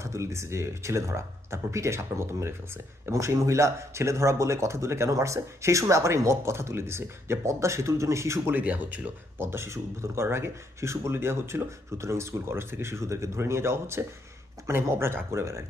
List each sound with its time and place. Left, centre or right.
0.0 s speech: right
8.5 s speech: right
9.4 s speech: right